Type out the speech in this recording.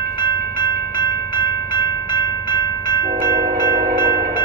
(no speech)